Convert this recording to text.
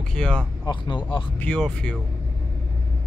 Nokia 808 PureView.